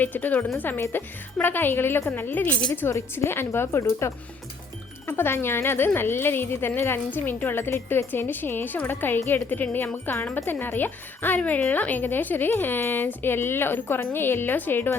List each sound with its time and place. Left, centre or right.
0.0 s a woman's voice: left